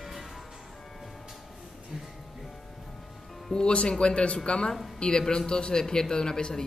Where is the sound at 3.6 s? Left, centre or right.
Left.